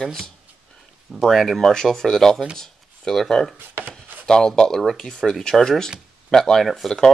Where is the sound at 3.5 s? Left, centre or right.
Right.